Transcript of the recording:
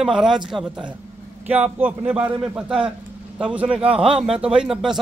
महाराज का बताया, क्या आपको अपने बारे में पता है? तब उसने कहा हाँ, मैं तो भाई 90 साल।